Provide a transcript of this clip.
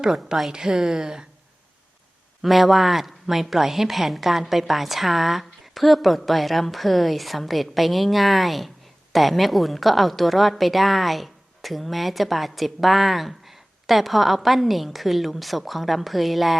ปลดปล่อยเธอ แม่วาดไม่ปล่อยให้แผนการไปป่าช้า เพื่อปลดปล่อยรำเพยสำเร็จไปง่ายๆ แต่แม่อุ่นก็เอาตัวรอดไปได้ ถึงแม้จะบาดเจ็บบ้าง แต่พอเอาปั้นเหน่งคืนหลุมศพของรำเพยแล้